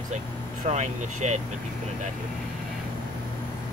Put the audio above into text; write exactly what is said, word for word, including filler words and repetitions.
Like, trying to shed, but he's gonna die too.